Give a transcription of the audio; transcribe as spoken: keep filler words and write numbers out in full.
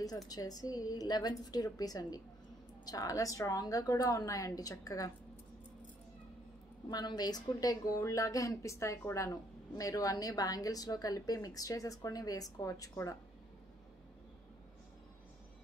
వచ్చేసి eleven fifty rupees అండి. చాలా స్ట్రాంగ్గా కూడా ఉన్నాయండి. చక్కగా మనం వేసుకుంటే గోల్డ్ లాగే అనిపిస్తాయి కూడాను. మీరు అన్ని బ్యాంగిల్స్లో కలిపి మిక్స్ చేసేసుకొని వేసుకోవచ్చు కూడా.